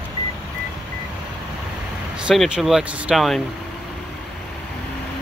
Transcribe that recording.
Signature Lexus styling.